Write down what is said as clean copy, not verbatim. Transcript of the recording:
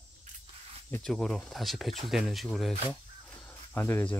이쪽으로 다시 배출되는 식으로 해서 만들 예정.